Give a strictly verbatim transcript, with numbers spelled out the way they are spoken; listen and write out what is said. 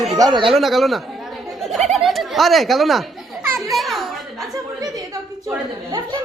গেল না, গেল না, গেল না, আরে গেল না। আচ্ছা, মুখে দিয়ে দাও, কিছু।